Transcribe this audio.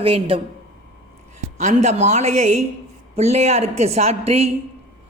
வேண்டும். அந்த மாலையை பிள்ளையாருக்கு சாற்றி.